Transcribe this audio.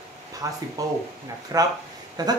Past simple นะครับ แต่ถ้า